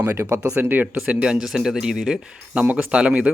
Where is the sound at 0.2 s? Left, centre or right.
Right.